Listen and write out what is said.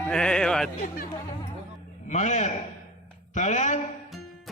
ए, वाट. मळ्यात, तळ्यात.